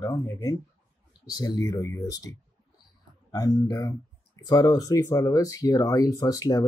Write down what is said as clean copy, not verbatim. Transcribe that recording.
Down again, sell EURUSD. And for our free followers, here oil first level.